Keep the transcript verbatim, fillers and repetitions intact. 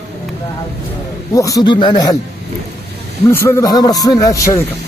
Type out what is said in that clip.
وخصو يدير معنا حل. بالنسبة لنا حنا مرسمين مع هذه الشركة.